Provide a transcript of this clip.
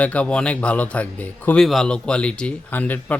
Backup অনেক ভালো থাকবে, খুবই ভালো কোয়ালিটি, 100।